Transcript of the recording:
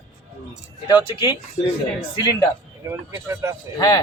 এটা হচ্ছে কি? সিলিন্ডার। হ্যাঁ।